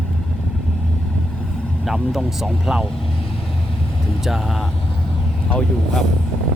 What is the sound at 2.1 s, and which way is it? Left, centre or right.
Speech, centre.